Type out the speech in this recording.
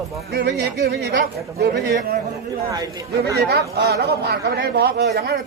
ยื่นไปอีกยื่นไปอีกครับยื่นไปอีก ยื่นไปอีกครับแล้วก็ผ่านเข้าไปในบอกอย่างนั้น。